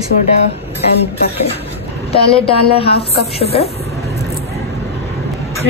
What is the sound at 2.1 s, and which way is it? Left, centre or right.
Speech, centre.